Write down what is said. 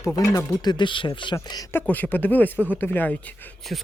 Повинна бути дешевша. Також я подивилась, виготовляють цю.